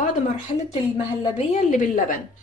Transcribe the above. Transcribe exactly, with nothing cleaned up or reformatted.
بعد مرحلة المهلبية اللي باللبن.